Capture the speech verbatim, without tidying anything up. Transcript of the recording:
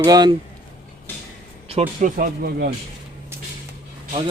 বাগান, ছোট্ট ছাদ বাগান।